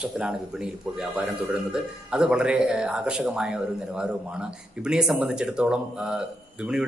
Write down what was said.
നഷ്ടത്തിലാണ് വിപണിയിൽ ഇപ്പോൾ വ്യാപാരം തുടരുന്നത്. അത് വളരെ ആകർഷകമായ ഒരു നിലവാരവുമാണ്. വിപണിയെ സംബന്ധിച്ചിടത്തോളം വിപണിയുടെ.